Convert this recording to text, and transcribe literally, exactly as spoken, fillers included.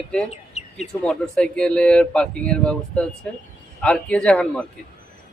কিছু মোটরসাইকেলের পার্কিংয়ের ব্যবস্থা আছে। আর কে জাহান মার্কেট।